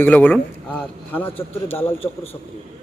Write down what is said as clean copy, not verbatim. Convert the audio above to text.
এগুলো বলুন। আর থানা চত্বরে দালাল চক্র সক্রিয়।